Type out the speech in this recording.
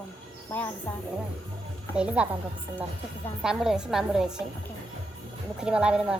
Bayağı güzel. Değil mi? Belli zaten kokusundan. Çok güzel. Sen buradan için, ben buradan içeyim. Okey. Bu klimalar benim.